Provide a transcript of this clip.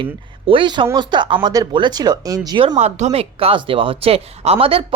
ওই সংস্থা আমাদের বলেছিল এনজিওর মাধ্যমে কাজ দেওয়া হচ্ছে। আমাদের।